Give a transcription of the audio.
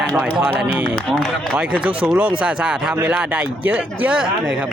นางน้อยธรณี ถอยขึ้นสูงๆ ลงช้าๆ ทำเวลาได้เยอะๆ นะครับ